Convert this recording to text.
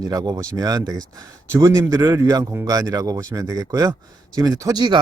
이라고 보시면 되겠습니다. 주부님들을 위한 공간이라고 보시면 되겠고요. 지금 이제 토지가